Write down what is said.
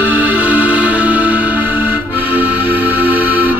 (no speech)